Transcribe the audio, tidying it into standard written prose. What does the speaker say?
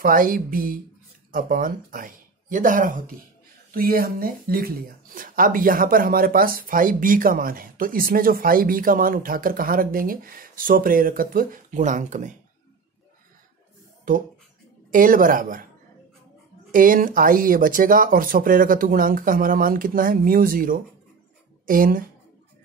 Phi B upon I, ये धारा होती है। तो ये हमने लिख लिया। अब यहाँ पर हमारे पास फाई बी का मान है, तो इसमें जो फाई बी का मान उठाकर कहाँ रख देंगे, स्वप्रेरकत्व गुणांक में। तो L बराबर NI ये बचेगा और स्वप्रेरकत्व गुणांक का हमारा मान कितना है, μ0 N।